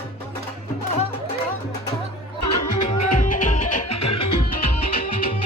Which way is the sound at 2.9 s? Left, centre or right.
Left.